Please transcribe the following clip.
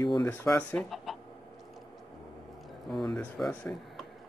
Hubo un desfase. Hubo un desfase.